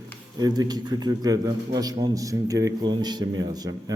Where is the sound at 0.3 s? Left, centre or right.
Centre.